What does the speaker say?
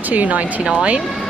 2.99.